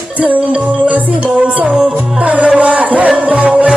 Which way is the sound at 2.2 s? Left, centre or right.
Right.